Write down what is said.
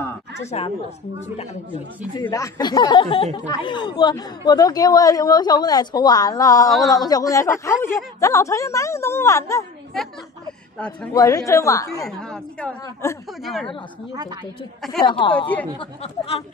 这是俺老城最大的姑娘，最大的。我都给我小姑奶愁完了，我小姑奶说还不行，咱老城家哪有那么晚的？我是真晚啊，漂亮，透劲儿，老城就都好。